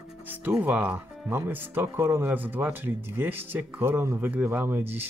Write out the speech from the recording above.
Stuwa! Mamy 100 koron razy 2, czyli 200 koron wygrywamy dziś.